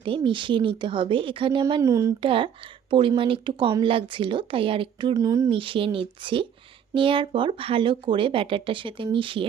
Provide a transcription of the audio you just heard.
মিশিয়ে নিতে হবে। এখানে আমার নুনটার পরিমাণ একটু কম লাগছিল, তাই আর একটু নুন মিশিয়ে নিচ্ছি। নেওয়ার পর ভালো করে ব্যাটারটার সাথে মিশিয়ে।